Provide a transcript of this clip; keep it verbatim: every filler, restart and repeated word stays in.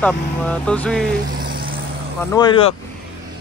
Tầm tư duy và nuôi được.